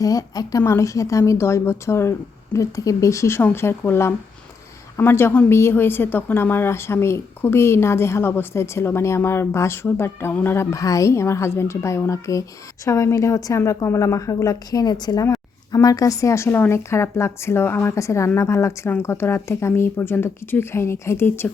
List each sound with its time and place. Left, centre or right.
0.0 s a woman's voice: left
15.2 s a woman's voice: left